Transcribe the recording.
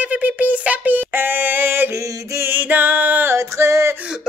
Fait pipi, ça pipi. Elle est des nôtres.